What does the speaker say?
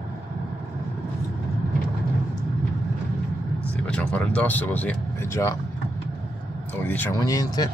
Se facciamo fare il dosso così è già, non gli diciamo niente.